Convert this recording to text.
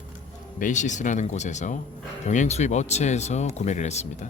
메이시스라는 곳에서 병행 수입 업체에서 구매를 했습니다.